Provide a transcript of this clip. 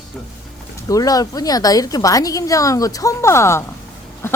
놀라울 뿐이야. 나 이렇게 많이 김장하는 거 처음 봐.